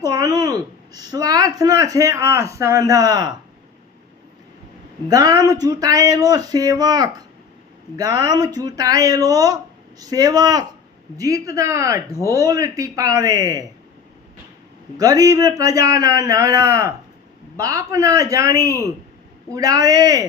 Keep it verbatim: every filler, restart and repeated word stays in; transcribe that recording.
કોનું સ્વાર્થના છે આ સાંધા. ગામ ચૂંટાયેલો સેવક, ગામ ચૂંટાયેલો સેવક જીતના ઢોલ ટીપાવે. ગરીબ પ્રજાના નાણાં બાપના જાણી ઉડાવે.